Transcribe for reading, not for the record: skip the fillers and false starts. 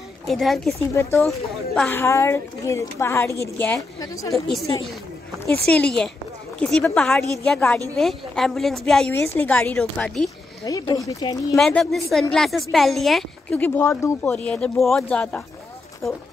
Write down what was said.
इधर किसी पे तो पहाड़ गिर गया है, तो इसीलिए किसी पे पहाड़ गिर गया गाड़ी पे, एम्बुलेंस भी आई हुई है, इसलिए गाड़ी रोकवा दी। तो मैं तो अपने सनग्लासेस पहन लिए है क्योंकि बहुत धूप हो रही है इधर बहुत ज़्यादा। तो।